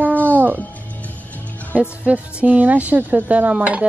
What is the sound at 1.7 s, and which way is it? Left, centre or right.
Speech, centre.